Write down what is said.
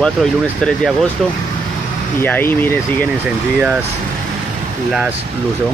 Y lunes 3 de agosto. Y ahí, mire, siguen encendidas las luces.